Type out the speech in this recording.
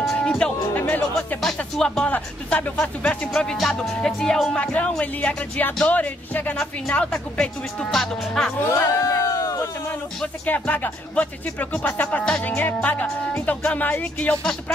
Então, é melhor você baixa sua bola. Tu sabe, eu faço verso improvisado. Esse é o Magrão, ele é gladiador. Ele chega na final, tá com o peito estufado. Ah, para, né? Você, mano, você quer vaga. Você se preocupa se a passagem é paga. Então calma aí que eu faço pra